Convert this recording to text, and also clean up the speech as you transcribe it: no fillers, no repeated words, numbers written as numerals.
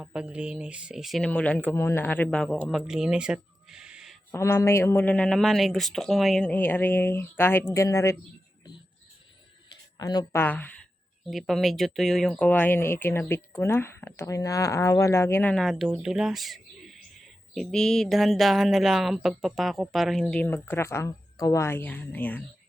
Paglinis. Eh, sinimulan ko muna ari bago ako maglinis at baka mamaya umulan na naman. Ay gusto ko ngayon eh ari kahit ganarit ano pa, hindi pa medyo tuyo yung kawayan eh, ikinabit ko na. At ako'y naaawa lagi na nadudulas. Hindi, dahan-dahan na lang ang pagpapako para hindi mag-crack ang kawayan. Ayan.